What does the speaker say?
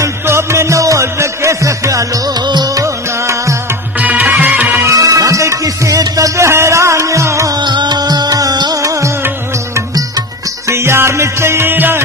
توب مې نه و زړه کې څه خیالونه، هغې کیسې ته زه حیران یم چې یار مې.